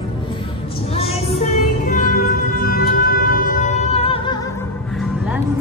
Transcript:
在世間。